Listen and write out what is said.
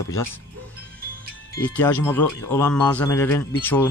Yapacağız. İhtiyacım olan malzemelerin birçoğunu